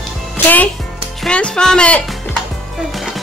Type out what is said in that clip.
Okay, transform it.